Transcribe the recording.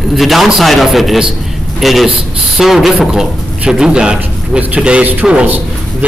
The downside of it is it is so difficult to do that with today's tools.